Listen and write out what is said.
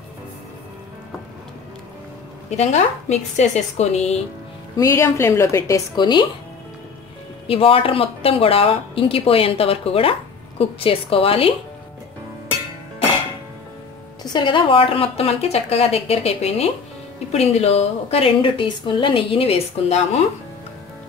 ఈ విధంగా మిక్స్ చేసేసుకొని మీడియం ఫ్లేమ్లో పెట్టేసుకొని ఈ వాటర్ మొత్తం కూడా ఇంకిపోయేంత వరకు కూడా కుక్ చేసుకోవాలి. చూసారు కదా, వాటర్ మొత్తం మనకి చక్కగా దగ్గరికి అయిపోయింది. ఇప్పుడు ఇందులో ఒక 2 టీ స్పూన్ల నెయ్యిని వేసుకుందాము.